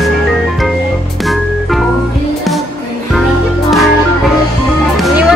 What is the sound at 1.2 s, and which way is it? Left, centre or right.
Organ, centre.